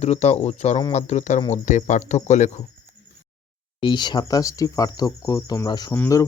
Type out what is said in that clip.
আর্দ্রতা ও চরম আর্দ্রতার মধ্যে পার্থক্য লেখো। এই 27টি পার্থক্য তোমরা সুন্দর।